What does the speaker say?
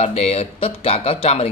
Để tất cả các trang màn hình.